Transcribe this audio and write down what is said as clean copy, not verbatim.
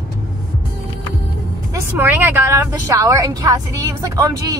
This morning I got out of the shower and Cassidy was like, OMG,